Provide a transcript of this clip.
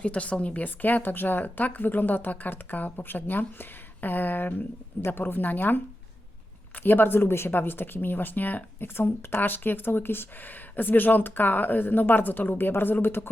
Też są niebieskie, także tak wygląda ta kartka poprzednia dla porównania. Ja bardzo lubię się bawić takimi właśnie, jak są ptaszki, jak są jakieś zwierzątka, no bardzo to lubię, bardzo lubię to.